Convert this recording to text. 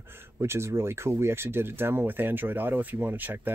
which is really cool. We actually did a demo with Android Auto if you want to check that.